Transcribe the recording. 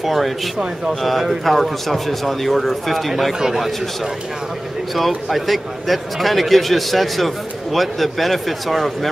4-inch, the power consumption is on the order of 50 microwatts or so. So I think that kind of gives you a sense of what the benefits are of